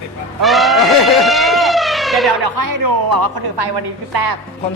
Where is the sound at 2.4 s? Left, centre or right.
Right.